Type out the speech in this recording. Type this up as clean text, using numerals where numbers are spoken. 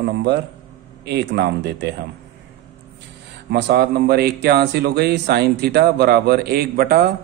Number 1 नाम देते हैं हम। मसावत नंबर 1 क्या हासिल हो गई, साइन थीटा बराबर 1 बटा।